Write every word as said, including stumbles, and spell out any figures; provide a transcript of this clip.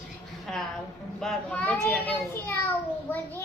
હા, બહારનું ભજીયા ને એવું.